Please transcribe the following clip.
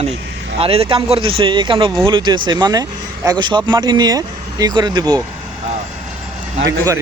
আর এই যে কাম করতেছে, এই কামটা ভুল হইতেছে, মানে এক সব মাটি নিয়ে ই করে দেবো। ভিক্ষুকারি।